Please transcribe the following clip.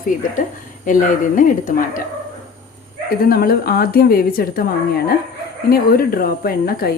ചെയ്തിട്ട് എല്ലാം ഇതിൽ നിന്ന് എടുത്തു മാറ്റാം. ഇത് നമ്മൾ ആദ്യം വേവിച്ചെടുത്ത മാങ്ങയാണ്. ഇനി ഒരു ഡ്രോപ്പ് എണ്ണ.